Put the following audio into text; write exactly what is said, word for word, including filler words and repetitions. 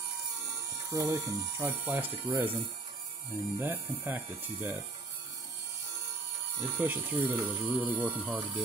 acrylic and tried plastic resin, and that compacted too bad. It pushed it through, but it was really working hard to do.